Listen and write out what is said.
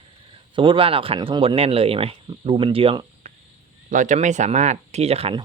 สมมุติว่าเราขันข้างบนแน่นเลยใช่ไหมรูมันเยื้อง เราจะไม่สามารถที่จะขัน